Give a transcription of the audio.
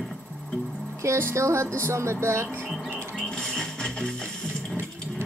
Okay, I still have this on my back.